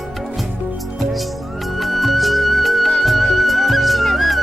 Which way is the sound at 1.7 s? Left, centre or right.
Centre.